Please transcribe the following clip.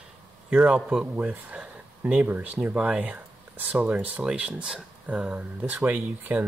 your output with neighbors nearby solar installations. This way you can